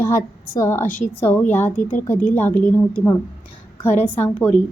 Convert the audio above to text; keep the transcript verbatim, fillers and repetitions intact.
हातचं अशी चव याआधी तर कधी लागली नव्हती म्हणून. खरं सांग पोरी.